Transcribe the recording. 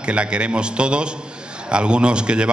Que la queremos todos, algunos que llevamos.